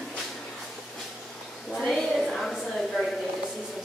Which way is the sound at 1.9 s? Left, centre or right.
Centre.